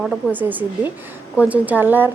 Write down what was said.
పోసేసిద్ది. కొంచెం చల్లారి.